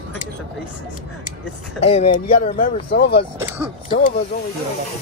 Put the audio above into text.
Look at the faces. Hey man, you got to remember, some of us only.